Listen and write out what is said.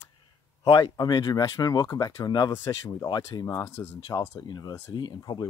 Hi, I'm Andrew Mashman. Welcome back to another session with IT Masters and Charles Sturt University, and probably